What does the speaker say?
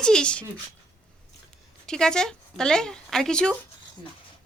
ঠিক আছে, তাহলে আর কিছু? না।